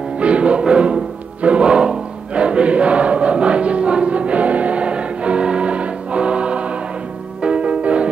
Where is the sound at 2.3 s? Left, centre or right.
Right.